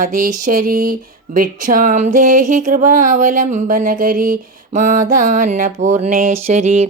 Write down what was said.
ഈശ്വരി ഭിക്ഷാം ദേഹി കൃപാവലംബനകരി മാതാന്നപൂർണേശ്വരി.